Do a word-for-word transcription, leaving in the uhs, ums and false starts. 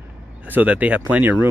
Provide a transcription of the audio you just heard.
so that they have plenty of room.